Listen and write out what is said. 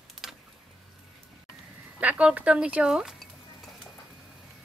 ដាក់គល់ខ្ទឹមនេះចូល។